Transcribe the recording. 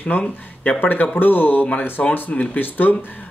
ఎప్పటికప్పుడు మనకి సౌండ్స్ని వినిపిస్తూ.